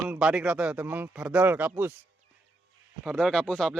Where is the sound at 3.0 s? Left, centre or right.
Centre.